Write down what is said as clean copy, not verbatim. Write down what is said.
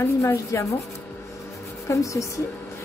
Un limage diamant, comme ceci.